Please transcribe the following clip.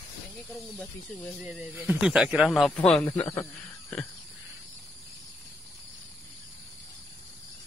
Ini krungu Mbah Bisu weh. Tak kira napa ngono.